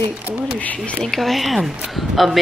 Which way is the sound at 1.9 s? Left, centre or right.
Centre.